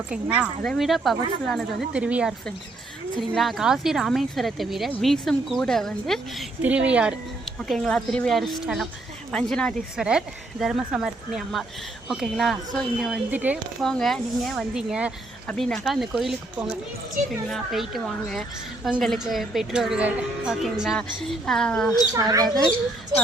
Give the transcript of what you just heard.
ஓகேங்களா? அதை விட பவர்ஃபுல்லானது வந்து திருவையாறு ஃப்ரெண்ட்ஸ். சரிங்களா? காசி ராமேஸ்வரத்தை விட வீசும் கூட வந்து திருவையாறு. ஓகேங்களா? திருவையாறு ஸ்தலம், பஞ்சநாதீஸ்வரர், தர்ம சமர்த்தினி அம்மா. ஓகேங்களா? ஸோ இங்கே வந்துட்டு போங்க. நீங்கள் வந்தீங்க அப்படின்னாக்கா அந்த கோயிலுக்கு போங்க. ஓகேங்களா? போயிட்டு வாங்க. உங்களுக்கு பெற்றோர்கள், ஓகேங்களா, அதாவது.